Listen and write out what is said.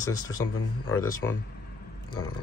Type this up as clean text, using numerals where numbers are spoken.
Assist or something, or this one. I don't know.